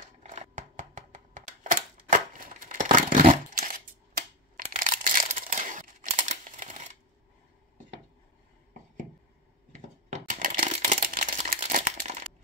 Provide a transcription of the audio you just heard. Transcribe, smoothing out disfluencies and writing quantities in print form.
(no speech)